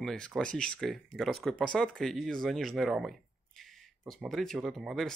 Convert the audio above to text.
С классической городской посадкой и с заниженной рамой. Посмотрите вот эту модель.